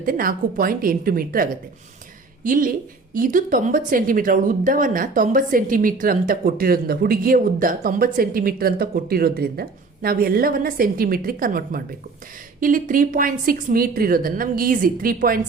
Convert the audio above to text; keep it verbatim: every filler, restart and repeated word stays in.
ನಾಲ್ಕು ಪಾಯಿಂಟ್ ಎಂಟು ಮೀಟ್ರ್ ಆಗುತ್ತೆ. ಇಲ್ಲಿ ಇದು ತೊಂಬತ್ತು ಸೆಂಟಿಮೀಟ್ರ್, ಅವಳ ಉದ್ದವನ್ನು ತೊಂಬತ್ತು ಸೆಂಟಿಮೀಟ್ರ್ ಅಂತ ಕೊಟ್ಟಿರೋದ್ರಿಂದ, ಹುಡುಗಿಯ ಉದ್ದ ತೊಂಬತ್ತು ಸೆಂಟಿಮೀಟ್ರ್ ಅಂತ ಕೊಟ್ಟಿರೋದ್ರಿಂದ ನಾವು ಎಲ್ಲವನ್ನ ಸೆಂಟಿಮೀಟ್ರಿಗೆ ಕನ್ವರ್ಟ್ ಮಾಡಬೇಕು. ಇಲ್ಲಿ three point six metre ಇರೋದನ್ನು ನಮ್ಗೆ easy, three point.